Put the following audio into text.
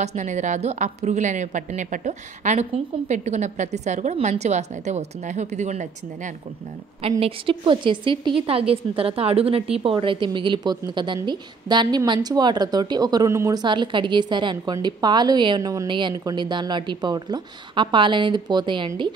వాసన అనేది రాదు, ఆ పురుగులు అనేవి పట్టనే పట్టు. అండ్ కుంకుమ పెట్టుకున్న ప్రతిసారి కూడా మంచి వాసన అయితే వస్తుంది. I hope ఇది కూడా నచ్చిందని అనుకుంటున్నాను. And next tip వచ్చేసి టీ తాగేసిన తర్వాత అడుగున టీ పౌడర్ అయితే మిగిలిపోతుంది కదండి, దాన్ని మంచి వాటర్ తోటి ఒక 2-3 సార్లు కడిగేసారే అనుకోండి, పాలు ఏమైనా ఉన్నాయి అనుకోండి దానిలో ఆ టీ పౌడర్లో ఆ పాలు అనేది పోతాయండి.